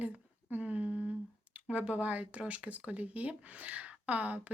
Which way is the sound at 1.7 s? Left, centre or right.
Right.